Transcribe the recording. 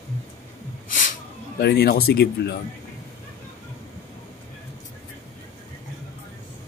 Pero hindi na ako sige vlog.